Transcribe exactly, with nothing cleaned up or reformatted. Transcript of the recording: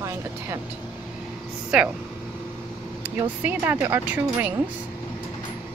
Attempt. So you'll see that there are two rings.